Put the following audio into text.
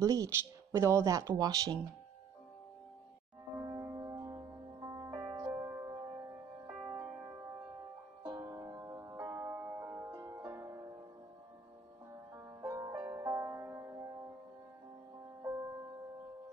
Bleached with all that washing.